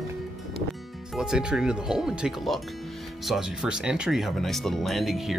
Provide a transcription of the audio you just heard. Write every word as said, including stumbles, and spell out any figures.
So let's enter into the home and take a look. So as you first enter, you have a nice little landing here.